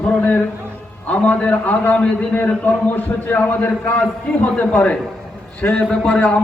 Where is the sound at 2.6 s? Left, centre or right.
Left.